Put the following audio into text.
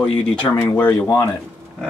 Are you determining where you want it?